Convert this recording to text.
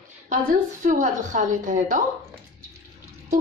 غادي نصفيو هذا الخليط هذا.